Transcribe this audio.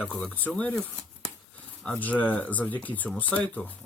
Колекціонерів, адже завдяки цьому сайту.